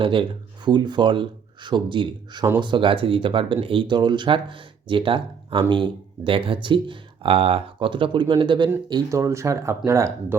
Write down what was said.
আপনাদের ফুল, ফল, সবজির সমস্ত গাছে দিতে পারবেন এই তরল সার, যেটা আমি দেখাচ্ছি। কতটা পরিমাণে দেবেন এই তরল সার আপনারা?